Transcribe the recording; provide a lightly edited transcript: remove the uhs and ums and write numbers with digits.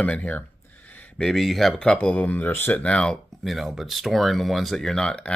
In here. Maybe you have a couple of them that are sitting out, you know, but storing the ones that you're not